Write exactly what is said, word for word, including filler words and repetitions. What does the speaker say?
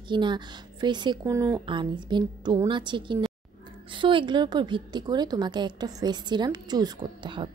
কিনা, ফেসে কোনো আনইভেন টোন আছে কিনা। সো এগুলোর উপর ভিত্তি করে তোমাকে একটা face serum choose করতে হবে।